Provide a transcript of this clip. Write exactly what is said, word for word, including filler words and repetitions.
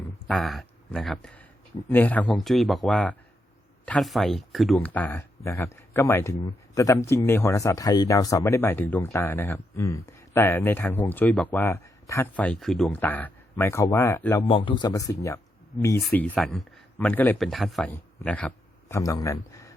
ตานะครับ ในทางฮวงจุ้ยบอกว่า ธาตุไฟคือดวงตานะครับ ก็หมายถึงแต่ตามจริงในโหราศาสตร์ไทยดาวเสาร์ไม่ได้หมายถึงดวงตานะครับ อืม แต่ในทางฮวงจุ้ยบอกว่าธาตุไฟคือดวงตา หมายความว่าเรามองทุกสรรพสิ่งเนี่ยมีสีสัน มันก็เลยเป็นธาตุไฟนะครับทำนองนั้น